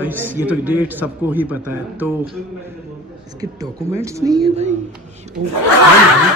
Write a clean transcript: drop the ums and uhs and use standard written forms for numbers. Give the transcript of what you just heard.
ये तो डेट सबको ही पता है, तो इसके डॉक्यूमेंट्स नहीं है भाई। ओ।